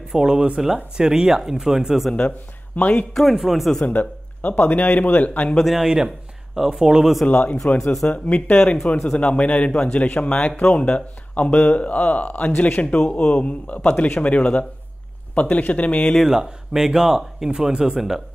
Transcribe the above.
ഫോളോവേഴ്സുള്ള ചെറിയ ഇൻഫ്ലുവൻസേഴ്സ് ഉണ്ട്. Micro influencers ഉണ്ട്, 10,000 മുതൽ 50,000 ഫോളോവേഴ്സ് ഉള്ള influencers. Mid tyre influencers ഉണ്ട്, 50,000 ടു 5 ലക്ഷം. മാക്രോ ഉണ്ട്, 5 ലക്ഷം ടു 10 ലക്ഷം വരെയുള്ളത്. 10 ലക്ഷത്തിന് മേലെയുള്ള മെഗാ ഇൻഫ്ലുവൻസേഴ്സ് ഉണ്ട്.